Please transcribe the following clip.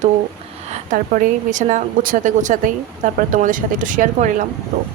তো তারপরে বিছানা গোছাতে গোছাতেই তারপরে তোমাদের সাথে একটু শেয়ার করে নিলাম। তো।